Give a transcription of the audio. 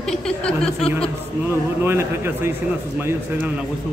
Bueno, señoras, no van a creer que le estoy diciendo a sus maridos que hagan la Western.